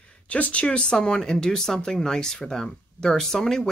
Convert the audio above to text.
Just choose someone and do something nice for them. There are so many